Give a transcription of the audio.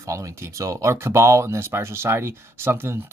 Following team. So, or Cabal and then Spider Society, something.